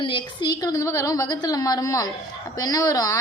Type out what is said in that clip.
இந்த எக்ஸ் ஈக்குவலுக்கு இந்த பக்கம் வரும், வகுத்தில் மாறுமா? அப்போ என்ன வரும்?